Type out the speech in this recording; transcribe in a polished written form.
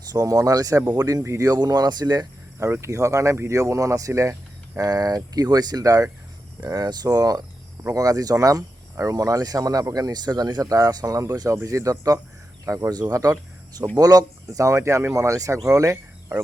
চ' মনালিছাই বহুদিন ভিডিঅ' বনোৱা নাছিলে আৰু কিহৰ কাৰণে ভিডিঅ' বনোৱা নাছিলে, কি হৈছিল তাৰ, চ' আপোনালোকক আজি জনাম। আৰু মনালিছা মানে আপোনালোকে নিশ্চয় জানিছে, তাৰ আচল নামটো হৈছে অভিজিত দত্ত, তাৰ ঘৰ যোৰহাটত। চ' ব'লক যাওঁ এতিয়া আমি মনালিছাৰ ঘৰলৈ। আৰু।